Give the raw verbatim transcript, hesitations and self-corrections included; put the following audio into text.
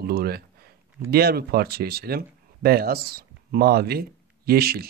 Oldu buraya. Diğer bir parçaya geçelim. Beyaz, mavi, yeşil.